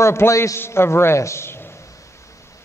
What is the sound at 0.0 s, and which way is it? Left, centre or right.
A man's voice, left.